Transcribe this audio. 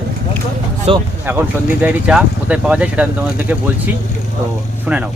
So এখন সন্দীপ লাহিড়ী চা কোথায় পাওয়া যায় সেটা আমি তোমাদেরকে বলছি, তো শুনে নাও।